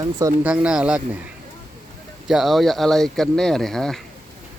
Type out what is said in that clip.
ทั้งซนทั้งน่ารักเนี่ย จะเอาอะไรกันแน่เนี่ยฮะ